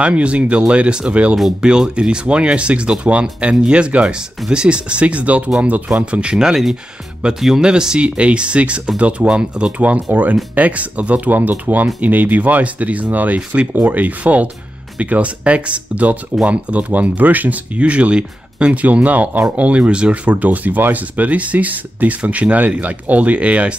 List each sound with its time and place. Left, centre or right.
0.0 s speech: right
6.1 s speech: centre